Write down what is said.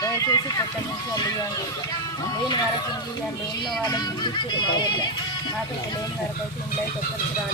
దయచేసి కొత్త పింఛన్లు ఇవ్వండి, లేని వారికి ఇండ్లు ఇవ్వండి. ఉన్న వాళ్ళకి ఇండ్లు ఇచ్చారు మా ఊళ్ళో. మాకైతే లేని వారికి అయితే ఇండ్లు అయితే ఒక్కరికి రాలేదు.